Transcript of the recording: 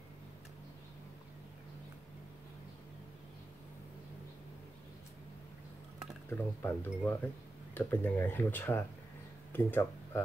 จะลองปั่นดูว่าจะเป็นยังไงรสชาติ กินกับ